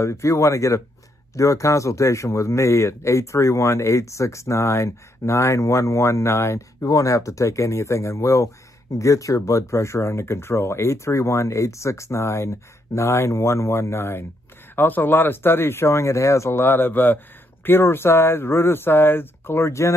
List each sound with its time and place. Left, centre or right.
0.0 s a man's voice: left
6.9 s a man's voice: left